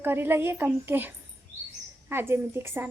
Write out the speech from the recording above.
કરી લઈએ, કેમ કે આજે મિતિક્ષા.